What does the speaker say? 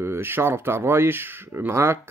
الشعر بتاع الرايش معاك.